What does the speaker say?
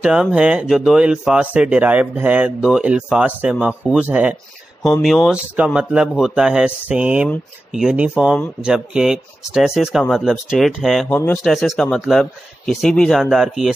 Term है जो दो अल्फाज से डिराइव्ड है, दो अल्फाज से माखूज़ है। होम्योस का मतलब होता है सेम, यूनिफॉर्म, जबकि स्टेसिस का मतलब स्टेट है। होम्योस्टेसिस का मतलब किसी भी जानदार की ये।